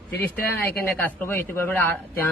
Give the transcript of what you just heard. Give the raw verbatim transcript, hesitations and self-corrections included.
তিরিশটা নায়িকা নিয়ে কাজ করবো, ইতিপূর্বে।